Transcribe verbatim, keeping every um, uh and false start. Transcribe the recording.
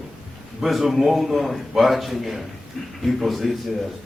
Безумовно, бачення і позиція.